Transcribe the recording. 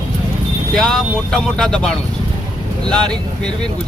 ત્યાં મોટા મોટા દબાણો છે. લારી ફેરવીને.